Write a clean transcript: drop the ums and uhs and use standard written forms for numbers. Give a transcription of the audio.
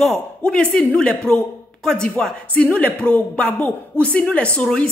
Ou bien si nous les pro-Côte d'Ivoire, si nous les pro-Gbagbo, ou si nous les Soroïs.